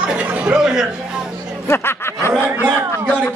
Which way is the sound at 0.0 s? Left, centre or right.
Centre.